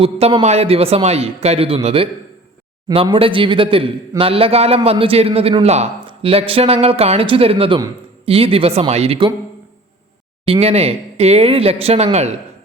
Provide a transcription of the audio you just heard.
ഉത്തമമായ ദിവസമായി കരുതുന്നത്. നമ്മുടെ ജീവിതത്തിൽ നല്ല കാലം വന്നു ചേരുന്നതിനുള്ള ലക്ഷണങ്ങൾ കാണിച്ചു തരുന്നതും ഈ ദിവസമായിരിക്കും. ഇങ്ങനെ 7 ലക്ഷണങ്ങൾ.